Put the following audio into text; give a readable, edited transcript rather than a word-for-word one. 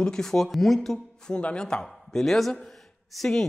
Tudo que for muito fundamental, beleza? Seguinte.